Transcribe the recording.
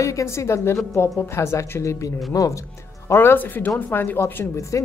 You can see that little pop-up has actually been removed. Or else if you don't find the option within